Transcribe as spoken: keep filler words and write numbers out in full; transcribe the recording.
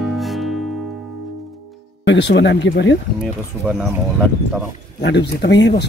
तपाईँको शुभ नाम के पर्यो? मेरो शुभ नाम हो लाडुप तामाङ। लाडुपजी, तपाईँ यहीँ बस्नु?